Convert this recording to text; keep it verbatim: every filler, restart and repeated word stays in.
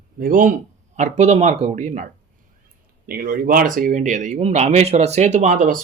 மிகவும் அற்புதமாக இருக்கக்கூடிய நாள். நீங்கள் வழிபாடு செய்ய வேண்டிய தெய்வம் ராமேஸ்வர சேது மாதவ.